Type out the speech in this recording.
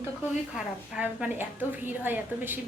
তো খুবই খারাপ, মানে এত ভিড় হয়, এত বেশি।